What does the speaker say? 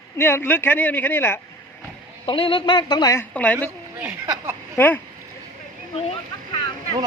เนี่ยลึกแค่นี้มีแค่นี้แหละ ตรงนี้ลึกมากตรงไหน ตรงไหนลึก ฮะ